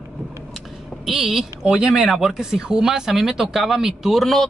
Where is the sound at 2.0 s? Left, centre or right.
Centre.